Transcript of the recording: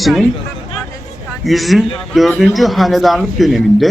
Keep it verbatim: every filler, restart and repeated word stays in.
Yüz dördüncü Hanedanlık döneminde.